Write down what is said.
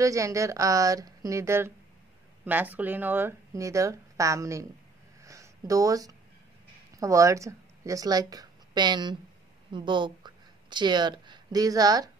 Gender are neither masculine or neither feminine. Those words just like pen, book, chair, these are